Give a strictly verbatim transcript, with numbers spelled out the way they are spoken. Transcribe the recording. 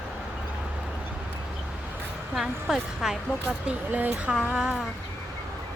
ร้านเปิดขายปกติเลยค่ะ